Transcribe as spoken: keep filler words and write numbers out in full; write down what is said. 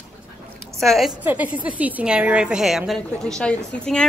So, so this is the seating area over here. I'm going to quickly show you the seating area.